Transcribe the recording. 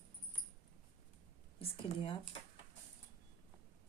इसके लिए आप।